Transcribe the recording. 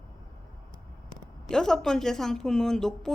여섯 번째 상품은 녹보.